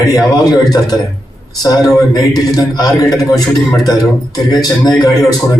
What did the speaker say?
ಯಾವಾಗಲೂ ಹೇಳ್ತಾ ಇರ್ತಾರೆ, ಸರ್ ನೈಟ್ ಇಲ್ಲಿ ತನಕ 6 ಗಂಟೆ ತನಕ ಶೂಟಿಂಗ್ ಮಾಡ್ತಾ ಇದ್ರು, ತಿರ್ಗಾ ಚೆನ್ನೈ ಗಾಡಿ ಓಡಿಸ್ಕೊಂಡು.